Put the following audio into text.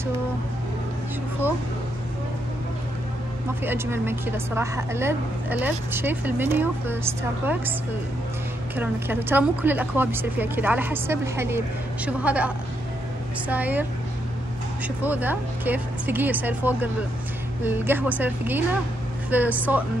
شوفوا، ما في أجمل من كذا صراحة. ألذ ألذ شيء في المنيو في ستاربكس الكراميل ماكياتو. ترى مو كل الأكواب يصير فيها كذا، على حسب الحليب. شوفوا هذا ساير، شوفوا ذا كيف ثقيل صاير فوق القهوة، صاير ثقيلة في.